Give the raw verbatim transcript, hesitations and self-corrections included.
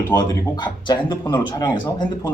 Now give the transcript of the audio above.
도와드리고 각자 핸드폰으로 촬영해서 핸드폰.